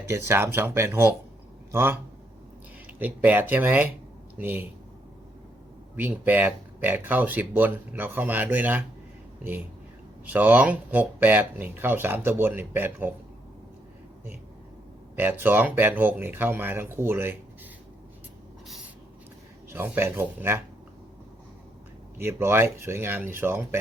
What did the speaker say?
873 286เนาะ เลข8ใช่ไหมนี่ วิ่ง8 8เข้า10บนเราเข้ามาด้วยนะ นี่2 6 8นี่เข้า3ตัวบนนี่8 6นี่8 2 8 6นี่เข้ามาทั้งคู่เลย2 8 6นะ เรียบร้อยสวยงามนี่2 8